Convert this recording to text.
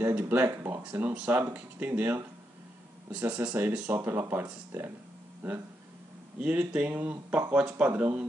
Ideia de black box, você não sabe o que que tem dentro, você acessa ele só pela parte externa, né? E ele tem um pacote padrão.